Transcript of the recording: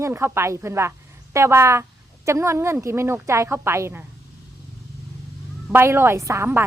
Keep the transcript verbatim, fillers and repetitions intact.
เงินเข้าไปเพิ่นว่า แต่ว่าจำนวนเงินที่แม่นกจ่ายเข้าไปน่ะ ใบร้อยสามใบ